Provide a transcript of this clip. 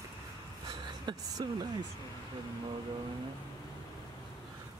That's so nice. Hidden logo in it.